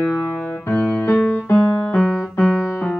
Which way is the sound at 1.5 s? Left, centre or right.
Left.